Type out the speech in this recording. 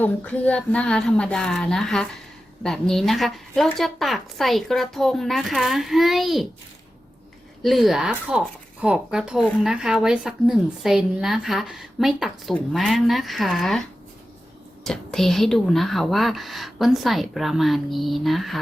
ทงเคลือบนะคะ ธรรมดานะคะ แบบนี้นะคะ เราจะตักใส่กระทงนะคะให้ เหลือขอบกระทงนะคะ ไว้สัก1 เซนนะคะ ไม่ตักสูงมากนะคะ จะเทให้ดูนะคะว่าเปิ้ลใส่ประมาณนี้นะคะ